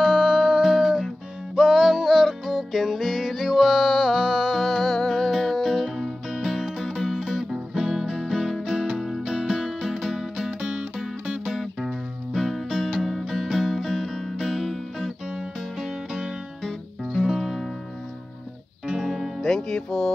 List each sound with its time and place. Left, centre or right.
0.0 s music: centre
1.5 s music: centre
4.7 s music: centre
7.2 s music: centre
10.6 s music: right
11.8 s music: centre
15.2 s music: centre
18.9 s music: centre
19.4 s music: centre